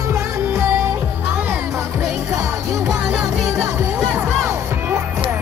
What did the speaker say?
Runway. I am a queen card. You wanna be the. Let's go!